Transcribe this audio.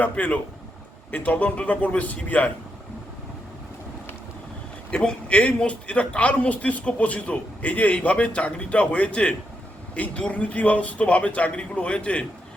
পেল, এই তদন্তটা করবে সিবিআই। এবং এটা কার মস্তিষ্ক পোষিত? এই যে এইভাবে চাকরিটা হয়েছে, এই দুর্নীতিগ্রস্তভাবে চাকরিগুলো হয়েছে।